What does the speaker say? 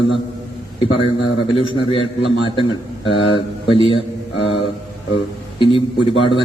ഈ പറയുന്ന റെവല്യൂഷണറി ആയിട്ടുള്ള മാറ്റങ്ങൾ വലിയ ഇനിയും ഒരുപാട്.